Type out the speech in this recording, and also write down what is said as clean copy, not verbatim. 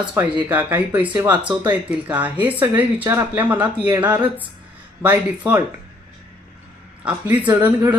पाहिजे का, काही पैसे वाचवता येतील का, हे सगळे विचार आपल्या मनात येणारच बाय डिफॉल्ट. आपली जडणघडण.